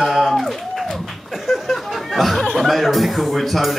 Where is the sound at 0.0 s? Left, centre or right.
Centre.